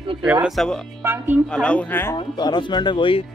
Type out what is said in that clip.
Traveller सब allow हैं। तो अनाउंसमेंट वही।